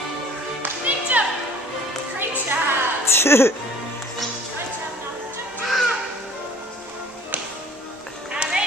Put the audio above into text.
Big jump. Great job. Good job. Now jump, jump, jump. All right.